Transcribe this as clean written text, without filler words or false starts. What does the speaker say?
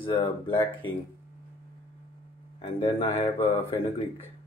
Black hing, and then I have fenugreek.